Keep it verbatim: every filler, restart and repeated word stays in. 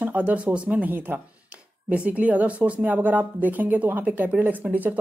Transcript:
Other source में नहीं था। Basically other source में आप अगर आप देखेंगे तो वहाँ पे कैपिटल एक्सपेंडिचर तो।